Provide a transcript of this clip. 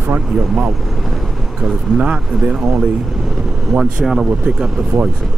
Front of your mouth, because if not, then only one channel will pick up the voice.